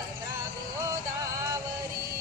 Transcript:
Godavari.